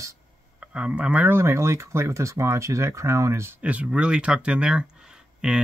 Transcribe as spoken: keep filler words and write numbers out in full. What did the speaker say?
Um, my really my only complaint with this watch is that crown is, is really tucked in there. And